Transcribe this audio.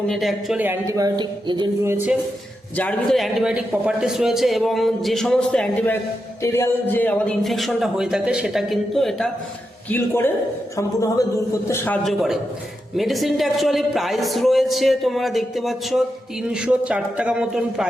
এটা actually antibiotic agent রয়েছে, যার ভিতরে অ্যান্টিবায়োটিক প্রপার্টিস রয়েছে এবং যে সমস্ত অ্যান্টিব্যাকটেরিয়াল যে আমাদের ইনফেকশনটা হয়ে থাকে সেটা কিন্তু এটা কিল করে সম্পূর্ণভাবে দূর করতে সাহায্য করে। মেডিসিনটা অ্যাকচুয়ালি প্রাইস রয়েছে তোমরা দেখতে পাচ্ছ 304 টাকা মতন প্রাইস।